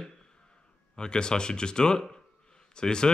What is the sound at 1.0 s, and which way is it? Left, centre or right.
Speech, left.